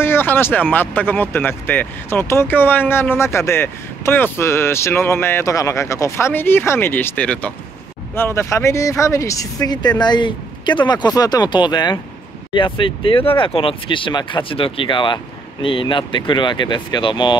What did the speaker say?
いう話では全く持ってなくて、その東京湾岸の中で豊洲、東雲とかのなんかこうファミリーファミリーしてると。なのでファミリーファミリーしすぎてないけど、まあ子育ても当然しやすいっていうのがこの月島勝どき側になってくるわけですけども。